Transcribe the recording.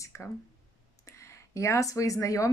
Я своїй знайомій.